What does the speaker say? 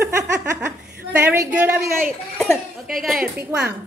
Very good, Abigail. Okay, guys, pick one.